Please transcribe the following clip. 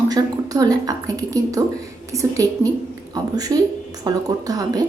সংসার করতে হলে আপনাকে কিন্তু কিছু টেকনিক অবশ্যই ফলো করতে হবে।